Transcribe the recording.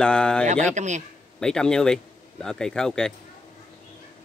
Là giá 700 ngàn. 700 nha quý vị. Đó, cây khá ok.